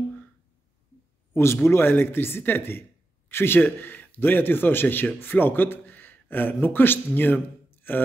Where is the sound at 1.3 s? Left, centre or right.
Left.